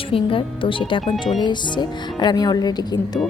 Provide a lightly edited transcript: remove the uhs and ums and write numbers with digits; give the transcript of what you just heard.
Finger, তো সেটা এখন চলে এসছে। আর আমি অলরেডি কিন্তু